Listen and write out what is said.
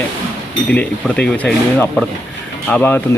ഇതിൽ ഇപ്പുറത്തേക്ക് സൈഡിൽ നിന്ന് അപ്പുറത്ത് ആ ഭാഗത്ത്.